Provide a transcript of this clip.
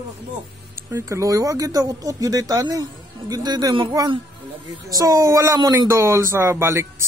Ay, kaluoy, wa gid ut-ut gid ay tani. Gid ay makuan. So wala mo ning dool sa balik.